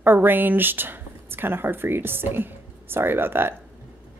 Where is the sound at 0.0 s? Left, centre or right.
Right.